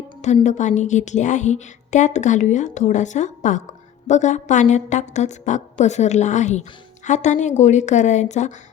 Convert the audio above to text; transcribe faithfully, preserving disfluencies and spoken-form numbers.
थंड पाणी घेतले आहे, त्यात घालूया थोडासा पाक. बघा, पाण्यात टाकताच पाक पसरला आहे. हाताने गोळे करायचा.